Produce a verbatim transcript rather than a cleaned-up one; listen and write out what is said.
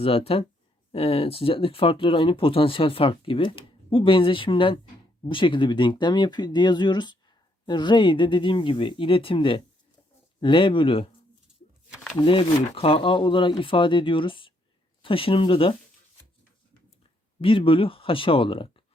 Zaten. E, sıcaklık farkları aynı potansiyel fark gibi. Bu benzeşimden bu şekilde bir denklem yapıyor, yazıyoruz. R'yi de dediğim gibi iletimde L bölü L bölü K A olarak ifade ediyoruz. Taşınımda da bir bölü H A olarak.